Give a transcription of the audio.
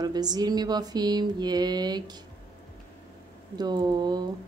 رو به زیر میبافیم. 1 2.